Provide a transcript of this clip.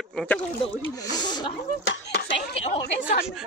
Sẽ một cái sân.